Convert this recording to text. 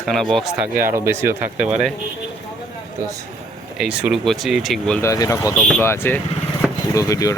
খানা বক্স থাকে, আরও বেশিও থাকতে পারে। তো এই শুরু করছি, ঠিক বলতে পারছি না কতগুলো আছে, পুরো ভিডিওটা।